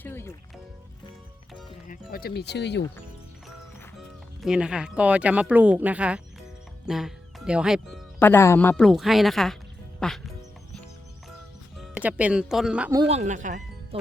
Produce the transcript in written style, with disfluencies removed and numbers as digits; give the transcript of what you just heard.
ชื่ออยู่ นะคะเขาจะมีชื่ออยู่ นี่นะคะ ก็จะมาปลูกนะคะ นะเดี๋ยวให้ป้าดามาปลูกให้นะคะไป จะเป็นต้นมะม่วงนะคะ